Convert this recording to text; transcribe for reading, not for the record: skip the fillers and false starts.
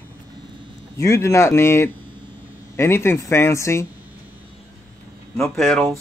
You do not need anything fancy, no pedals.